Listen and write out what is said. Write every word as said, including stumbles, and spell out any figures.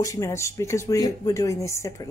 Forty minutes because we Yep. were doing this separately.